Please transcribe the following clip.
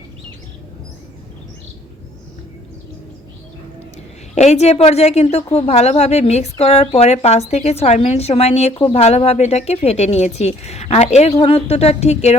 এই যে পর্যায়ে কিন্তু খুব ভালোভাবে মিক্স করার পরে 5 থেকে 6 মিনিট সময় নিয়ে খুব ভালোভাবে এটাকে ফেটে নিয়েছি। আর এর ঘনত্বটা ঠিক।